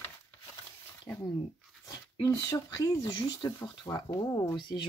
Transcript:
Qu'avons-nous? Une surprise juste pour toi. Oh, c'est